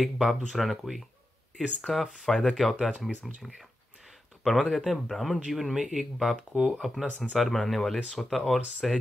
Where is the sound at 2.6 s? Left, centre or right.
Centre.